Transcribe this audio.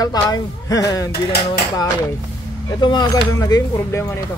Time. Hindi na naman tayo eh. Ito mga guys ang naging problema nito.